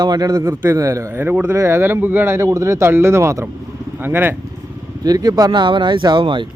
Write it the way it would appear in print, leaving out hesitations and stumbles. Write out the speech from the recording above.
വേണ്ടിയാണ് നിർത്തിയിരുന്നാലും അതിന്റെ കൂടുതൽ ഏതായാലും വീഴുകയാണ്, അതിന്റെ കൂടുതൽ തള്ളുന്നത് മാത്രം. അങ്ങനെ ചുരുക്കി പറഞ്ഞാൽ അവനായി ശവമായി.